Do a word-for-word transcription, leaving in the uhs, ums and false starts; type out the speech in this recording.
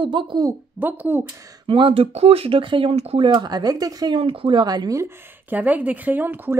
Beaucoup, beaucoup moins de couches de crayons de couleur avec des crayons de couleur à l'huile qu'avec des crayons de couleur.